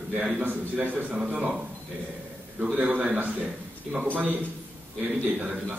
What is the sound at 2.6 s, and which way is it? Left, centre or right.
Speech, right.